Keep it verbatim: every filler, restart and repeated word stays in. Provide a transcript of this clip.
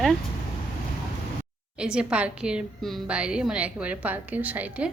এই যে পার্কের বাইরে, মানে একেবারে পার্কের সাইডে।